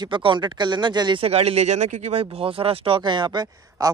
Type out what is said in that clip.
पे कांटेक्ट कर लेना, जल्दी से गाड़ी ले जाना, क्योंकि भाई बहुत सारा स्टॉक है यहाँ पे। आप।